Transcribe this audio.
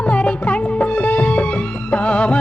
தாமரை தண்டு.